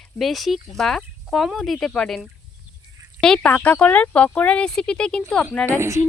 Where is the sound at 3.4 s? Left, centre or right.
Left.